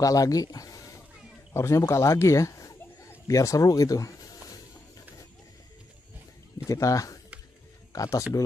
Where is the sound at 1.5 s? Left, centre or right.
Left.